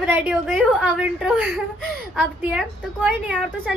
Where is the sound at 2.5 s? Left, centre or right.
Centre.